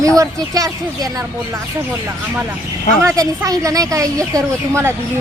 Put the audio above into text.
मी वरचे 400 देणार बोलला, असं बोलला आम्हाला. आम्हाला त्यांनी सांगितलं नाही का एकर तुम्हाला दिली.